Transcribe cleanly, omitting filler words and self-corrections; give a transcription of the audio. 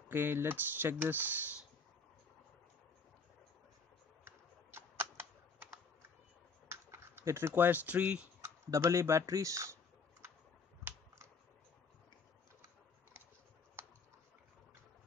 Okay, let's check this. It requires 3 AA batteries.